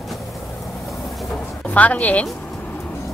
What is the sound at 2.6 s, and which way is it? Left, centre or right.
Vehicle, left.